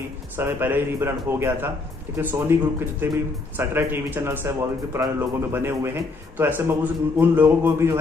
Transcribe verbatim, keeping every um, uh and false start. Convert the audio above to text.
समय पहले ही रीब्रांड हो गया था, लेकिन सोनी ग्रुप के जितने भी satellite TV channels हैं वो अभी भी पुराने लोगों में बने हुए हैं। तो ऐसे में उस उन लोगों को भी जो है।